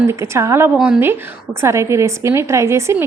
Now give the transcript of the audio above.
చాలా బాగుంది. ఒకసారి అయితే ఈ రెసిపీని ట్రై చేసి.